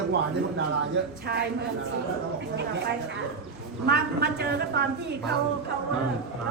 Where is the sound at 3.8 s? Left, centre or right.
Right.